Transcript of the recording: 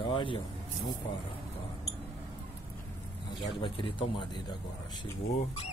Jade, ó, não para, tá. A Jade vai querer tomar dele agora. Chegou.